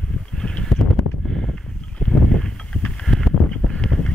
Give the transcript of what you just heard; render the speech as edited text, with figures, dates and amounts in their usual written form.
(no speech)